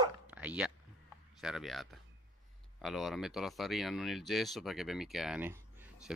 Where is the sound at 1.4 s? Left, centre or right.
Centre.